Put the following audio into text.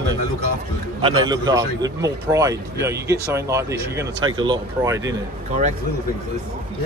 And they look after it. And they look after it. More pride. You know, you get something like this, you're going to take a lot of pride in it. Correct. Little things.